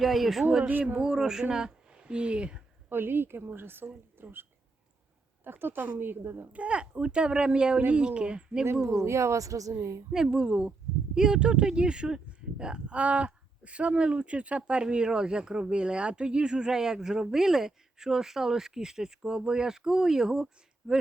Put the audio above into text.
Ляєш води, Борошна, борошна і Олійки, може, солі трошки. Та хто там їх додав? Та у те врем'я олійки не було. Я вас розумію. Не було. І ото тоді що, а саме лучше це перший раз, як робили, а тоді ж уже як зробили, що осталось кісточку, обов'язково його.